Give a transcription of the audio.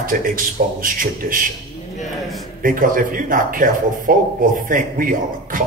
To expose tradition. Yes. Because if you're not careful, folk will think we are a cult.